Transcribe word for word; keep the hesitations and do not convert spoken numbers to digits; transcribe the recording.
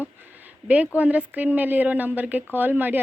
ಬೇಕು ಅಂದರೆ ಸ್ಕ್ರೀನ್ ಮೇಲೆ ಇರೋ ನಂಬರ್ಗೆ ಕಾಲ್ ಮಾಡಿ.